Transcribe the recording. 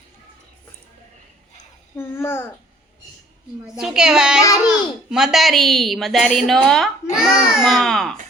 મ. શું કહેવાય? મદારી. મદારીનો મ.